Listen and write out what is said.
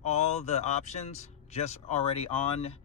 All the options just already on.